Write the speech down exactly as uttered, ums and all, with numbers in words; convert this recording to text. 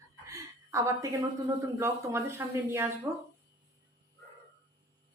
আবার থেকে নতুন নতুন ব্লগ তোমাদের সামনে নিয়ে আসবো।